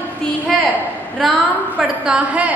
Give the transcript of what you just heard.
लिखती है, राम पढ़ता है।